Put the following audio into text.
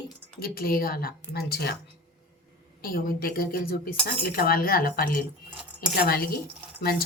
గిట్ల వేగాల మంచిగా. ఇక మీకు దగ్గరికి వెళ్ళి చూపిస్తా. ఇట్లా వలగాల పల్లీలు, ఇట్లా వలిగి మంచిగా.